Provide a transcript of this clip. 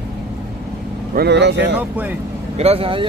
Bueno, gracias. No, pues. Gracias.